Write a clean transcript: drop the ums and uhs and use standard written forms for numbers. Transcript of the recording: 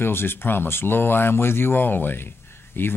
Fulfills his promise, "Lo, I am with you always, even